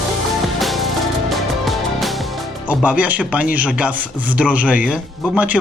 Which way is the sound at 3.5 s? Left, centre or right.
Centre.